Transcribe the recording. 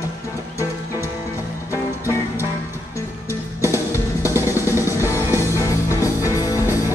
(no speech)